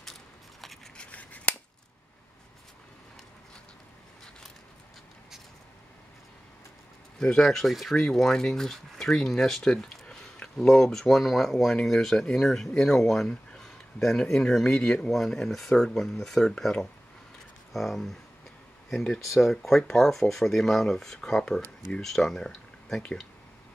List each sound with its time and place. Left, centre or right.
0.0 s a sound: centre
0.9 s scissors: left
7.2 s speech: centre
15.0 s speech: centre
19.1 s speech: centre